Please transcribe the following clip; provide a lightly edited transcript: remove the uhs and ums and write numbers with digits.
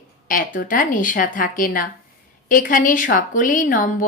এতটা নেশা থাকে না। এখানে সকলেই নম্বর।